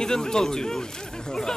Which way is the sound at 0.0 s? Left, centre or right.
Centre.